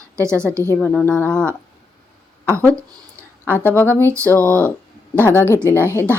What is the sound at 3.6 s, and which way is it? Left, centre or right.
Speech, left.